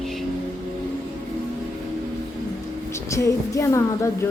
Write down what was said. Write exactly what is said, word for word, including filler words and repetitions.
Vaidyanath.